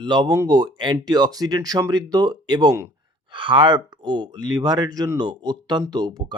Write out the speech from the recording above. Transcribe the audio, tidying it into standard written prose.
লবঙ্গ অ্যান্টিঅক্সিডেন্ট সমৃদ্ধ এবং হার্ট ও লিভারের জন্য অত্যন্ত উপকারী।